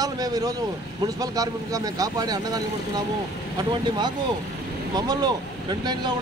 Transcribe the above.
మేము ఈరోజు మున్సిపల్ కార్మికులుగా మేము కాపాడి అండగా నిలబడుతున్నాము. అటువంటి మాకు మమ్మల్ని ఫ్రంట్ లైన్గా.